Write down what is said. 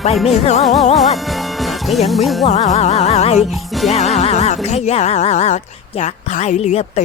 ไปไม่รอดแต่ก็ยังไม่ไหว อยากพายเรือไป